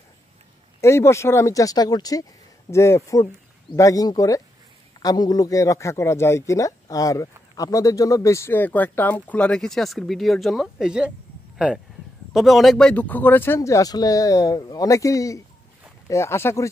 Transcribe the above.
এই বছর আমি চেষ্টা করছি যে ফুড ব্যাগিং করে আমগুলোকে রক্ষা করা যায় কিনা। আর আপনাদের জন্য বেশ কয়েকটা আম খোলা রেখেছি আজকের ভিডিওর জন্য। এই যে হ্যাঁ, তবে অনেক ভাই দুঃখ করেছেন যে আসলে অনেকেই আশা করেছি।